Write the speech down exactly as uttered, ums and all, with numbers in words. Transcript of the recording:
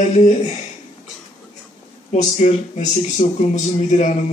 Değerli Bozkır Meslek Yüksekokulumuzun müdür hanımı,